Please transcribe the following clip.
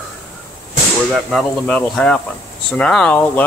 where that metal to metal happened. So now